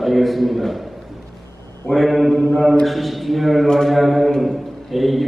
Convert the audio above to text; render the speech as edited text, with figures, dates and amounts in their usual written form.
되겠습니다. 올해는 분단 70주년을 맞이하는 해이기도.